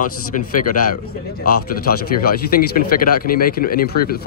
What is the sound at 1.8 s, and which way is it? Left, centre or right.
A man's voice, left.